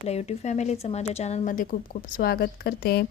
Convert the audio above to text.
आपल्या यूट्यूब फॅमिलीचं माझ्या चॅनलमध्ये खूप खूप स्वागत करते.